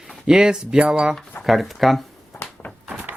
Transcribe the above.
Jest biała kartka.